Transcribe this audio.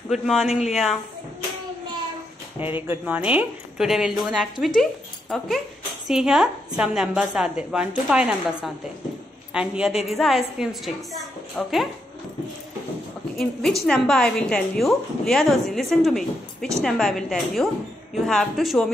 Good morning, Leah. Very good morning. Today we'll do an activity. Okay. See here, some numbers are there. 1 to 5 numbers are there. And here there is ice cream sticks. Okay. Okay. In which number I will tell you? Leah Rosie, listen to me. Which number I will tell you? You have to show me.